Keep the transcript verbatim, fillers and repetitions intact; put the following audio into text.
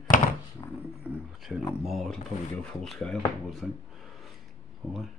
Turn it up more, it'll probably go full scale, I would think. Probably.